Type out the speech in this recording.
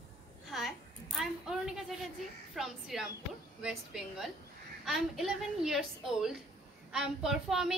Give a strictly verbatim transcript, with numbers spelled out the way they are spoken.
Hi, I'm Arunika Chatterjee from Srirampur, West Bengal. I'm eleven years old. I'm performing.